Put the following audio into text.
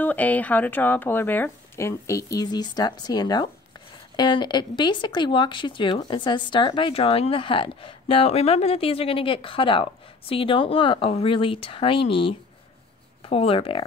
A how to draw a polar bear in 8 easy steps handout. And it basically walks you through. It says start by drawing the head. Now remember that these are going to get cut out, so you don't want a really tiny polar bear.